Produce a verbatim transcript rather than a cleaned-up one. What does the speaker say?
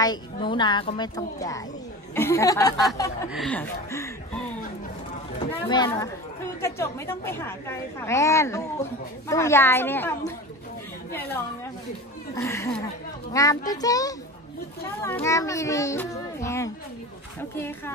หนูนาก็ไม่ต้องจ่าย แม่นวะ คือกระจกไม่ต้องไปหาไกลค่ะ แม่น ตู้ยายเนี่ย ยายลองไหม งามเจ๊ งามอีดี โอเคค่ะ